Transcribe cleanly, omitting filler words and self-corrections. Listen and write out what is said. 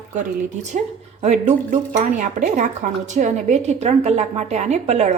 કરી લીધી છે. હવે ડૂબ ડૂબ પાણી આપણે રાખવાનું છે અને 2થી 3 કલાક માટે આને પલળવા.